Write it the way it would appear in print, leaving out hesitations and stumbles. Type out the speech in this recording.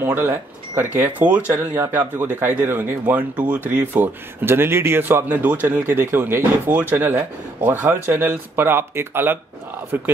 Model है करके है। 4 चैनल यहाँ पे आपको दिखाई दे रहे होंगे, 1 2 3 4। जनरली DSO आपने 2 चैनल के देखे होंगे, ये 4 चैनल है और हर चैनल पर आप एक अलग फ्रिक्वेंसी।